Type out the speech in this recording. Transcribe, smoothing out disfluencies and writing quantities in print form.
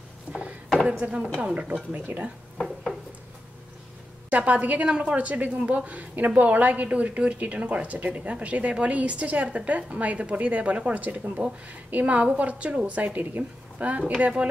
അതെടുത്തിട്ട് നമുക്ക് കൗണ്ടർ ടോപ്പുമേക്ക് ഇടാം. ചപ്പാത്തിക്കൊക്കെ നമ്മൾ കുഴച്ചെടുക്കുമ്പോൾ ഇങ്ങനെ ബോളാക്കിയിട്ട് ഉരുട്ടി ഉരുട്ടിയിട്ടാണ് കുഴച്ചിട്ടെടുക്കുക. പക്ഷേ ഇതേപോലെ ഈസ്റ്റ് ചേർത്തിട്ട് മൈദപ്പൊടി ഇതേപോലെ കുഴച്ചെടുക്കുമ്പോൾ ഈ മാവ് കുറച്ച് ലൂസായിട്ടിരിക്കും. അപ്പം ഇതേപോലെ.